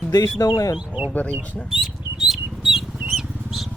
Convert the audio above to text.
Days daw ngayon. Overage na.